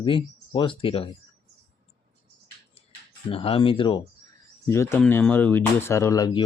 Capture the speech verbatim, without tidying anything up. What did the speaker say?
સુધી પહોંચતી રહે. અને હા મિત્રો, જો તમને અમારો વિડીયો સારો લાગ્યો.